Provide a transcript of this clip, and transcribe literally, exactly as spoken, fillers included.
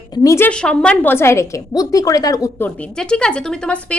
নিজের সম্মান বজায় রেখে বুদ্ধি করে তার উত্তর দিন যে ঠিক আছে, তুমি তোমার স্পেস।